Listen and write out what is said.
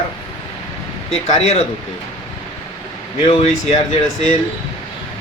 ते कार्यरत होते. वेळोवेळी CRZ असेल.